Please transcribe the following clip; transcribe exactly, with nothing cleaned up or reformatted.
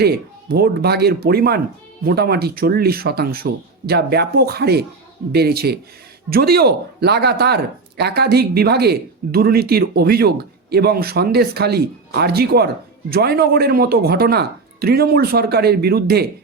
Vote ভাগের পরিমাণ মোটামুটি চল্লিশ শতাংশ, যা ব্যাপক হারে বেড়েছে। যদিও লাগাতার একাধিক বিভাগে দুর্নীতির অভিযোগ এবং সন্দেশখালি, আরজিকর, জয়নগরের মতো ঘটনা তৃণমূল সরকারের বিরুদ্ধে।